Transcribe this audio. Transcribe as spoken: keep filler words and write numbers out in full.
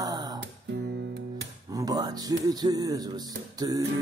Бачыць з высоты.